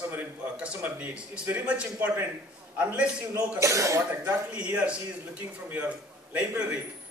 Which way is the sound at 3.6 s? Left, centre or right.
Right.